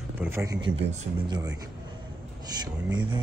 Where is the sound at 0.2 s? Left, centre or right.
Centre.